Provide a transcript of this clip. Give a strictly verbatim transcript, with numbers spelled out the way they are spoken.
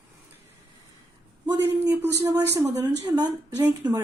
Modelimin yapılışına başlamadan önce hemen renk numara